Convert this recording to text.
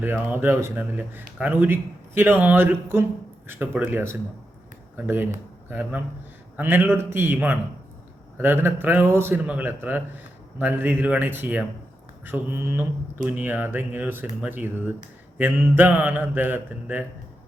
യാതൊരു ആവശ്യമുണ്ടായിരുന്നില്ല. കാരണം ഒരിക്കലും ആർക്കും ഇഷ്ടപ്പെടില്ല ആ സിനിമ കണ്ടു കഴിഞ്ഞാൽ. കാരണം അങ്ങനെയുള്ളൊരു തീമാണ്. അദ്ദേഹത്തിന് എത്രയോ സിനിമകൾ എത്ര നല്ല രീതിയിൽ വേണമെങ്കിൽ ചെയ്യാം. പക്ഷെ ഒന്നും തുനിയാതെ ഇങ്ങനെയൊരു സിനിമ ചെയ്തത് എന്താണ് അദ്ദേഹത്തിന്റെ?